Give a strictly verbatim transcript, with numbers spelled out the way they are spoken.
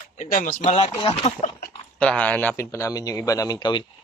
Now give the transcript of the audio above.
Ito, mas malaki ako. Tara, hanapin pa namin yung iba naming kawil.